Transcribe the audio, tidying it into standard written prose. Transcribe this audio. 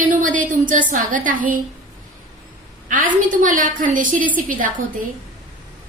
मेनूमध्ये तुमचं स्वागत आहे. आज मी तुम्हाला खानदेशी रेसिपी दाखवते.